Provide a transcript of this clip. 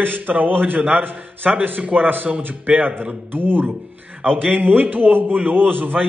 Extraordinários. Sabe esse coração de pedra, duro? Alguém muito orgulhoso vai